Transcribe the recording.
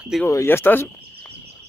Digo, ya estás.